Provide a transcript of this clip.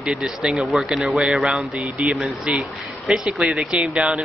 Did this thing of working their way around the DMNC. Basically, they came down.